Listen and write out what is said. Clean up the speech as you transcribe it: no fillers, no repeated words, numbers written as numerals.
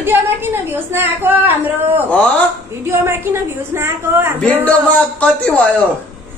भिडियोमा किन भ्युज नआएको हाम्रो? भिडियोमा किन भ्युज नआएको हाम्रो? भिडियोमा कति भयो?